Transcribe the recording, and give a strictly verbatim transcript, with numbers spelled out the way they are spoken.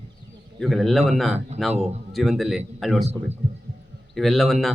ಇವುಗಳೆಲ್ಲವನ್ನ ನಾವು ಜೀವನದಲ್ಲಿ ಅಳವಡಿಸ್ಕೋಬೇಕು. ಇವೆಲ್ಲವನ್ನ.